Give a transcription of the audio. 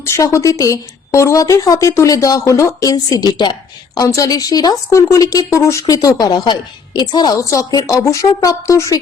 উৎসাহ দিতে পড়ুয়াদের হাতে তুলে দেওয়া হলো এলসিডি ট্যাব। অঞ্চলের সেরা স্কুলগুলিকে পুরস্কৃত করা হয়। এছাড়াও চক্রের অবসরপ্রাপ্ত।